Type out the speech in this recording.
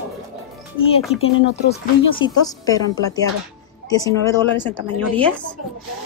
Y aquí tienen otros grillositos, pero en plateado. $19 en tamaño 10.